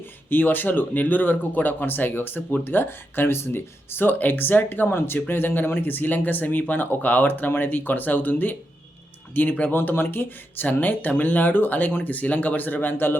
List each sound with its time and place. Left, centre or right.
0.3 s speech: left